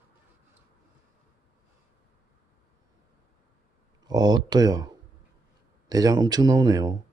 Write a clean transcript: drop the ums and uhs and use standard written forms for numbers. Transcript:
어떠요? 내장 엄청 나오네요.